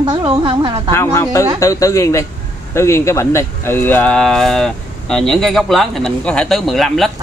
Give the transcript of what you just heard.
Tưới luôn không hay là không, tưới riêng đi, tưới riêng cái bệnh đi. Ừ, những cái gốc lớn thì mình có thể tưới 15 lít.